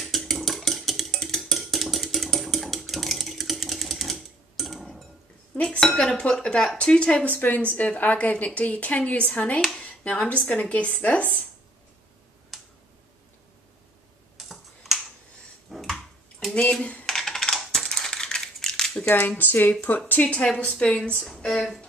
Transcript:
Next, I'm going to put about 2 tablespoons of agave nectar. You can use honey. Now I'm just going to guess this. And then we're going to put 2 tablespoons of